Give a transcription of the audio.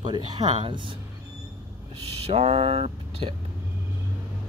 But it has a sharp tip.